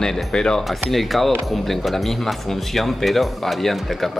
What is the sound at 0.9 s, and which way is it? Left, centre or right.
Speech, centre.